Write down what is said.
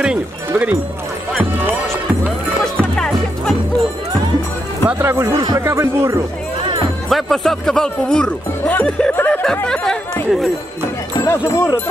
Devagarinho, devagarinho. Depois para cá, a gente vem de burro. Vá, traga os burros para cá, vem de burro. Vai passar de cavalo para o burro. Traz a burra.